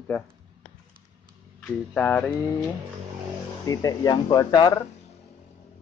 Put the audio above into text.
Sudah dicari titik yang bocor.